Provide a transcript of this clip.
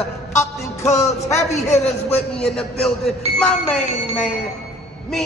Upton Cubs, heavy hitters with me in the building. My main man, me.